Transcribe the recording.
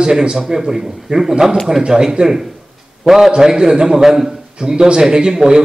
세력 싹 빼버리고 결국 남북한의 좌익들과 좌익들에 넘어간 중도 세력이 모여.